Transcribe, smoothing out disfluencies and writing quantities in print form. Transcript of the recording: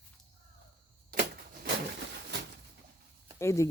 এইদিকে।